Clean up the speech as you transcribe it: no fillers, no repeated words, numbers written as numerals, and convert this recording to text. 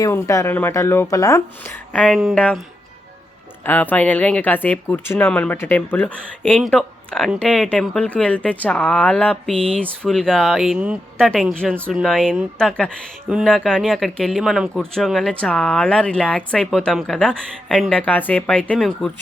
ఉంటారనమాట లోపల. అండ్ ఫైనల్గా ఇంకా కాసేపు కూర్చున్నాం అనమాట టెంపుల్. ఏంటో అంటే టెంపుల్కి వెళ్తే చాలా పీస్ఫుల్గా, ఎంత టెన్షన్స్ ఉన్నా ఎంత ఉన్నా కానీ అక్కడికి వెళ్ళి మనం కూర్చోగానే చాలా రిలాక్స్ అయిపోతాం కదా. అండ్ కాసేపు అయితే మేము.